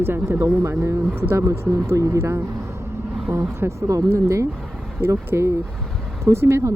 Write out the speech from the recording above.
보호자한테 너무 많은 부담을 주는 또 일이라 갈 수가 없는데, 이렇게 도심에서는.